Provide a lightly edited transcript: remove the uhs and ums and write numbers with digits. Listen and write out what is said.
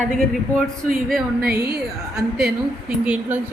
నా దగ్గర రిపోర్ట్స్ ఇవే ఉన్నాయి అంతేను. ఇంక ఇంట్లో.